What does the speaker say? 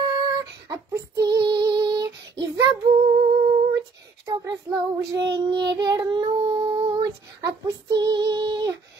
Отпусти и забудь, что прошло, уже не вернуть. Отпусти.